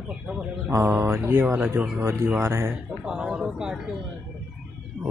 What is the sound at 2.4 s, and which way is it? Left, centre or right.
Speech, right.